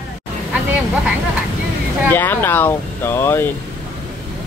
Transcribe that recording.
Anh em có thẳng nó thật chứ sao. Dám đâu. Trời ơi.